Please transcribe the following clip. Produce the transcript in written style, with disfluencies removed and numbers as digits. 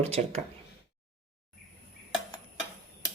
പൊടിച്ചെടുക്കാം.